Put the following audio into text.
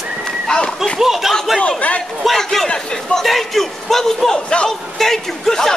Out. Good ball. That was way good, man. Way good. Thank you. What was ball? Oh, thank you. Good shot.